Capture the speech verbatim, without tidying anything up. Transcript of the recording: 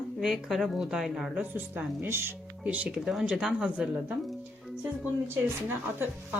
ve kara buğdaylarla süslenmiş bir şekilde önceden hazırladım. Siz bunun içerisine